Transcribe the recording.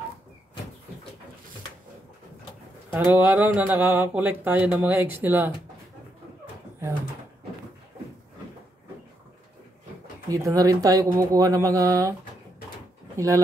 Araw-araw na nakakakolekt tayo ng mga eggs nila. Ayan. Dito na rin tayo kumukuha ng mga.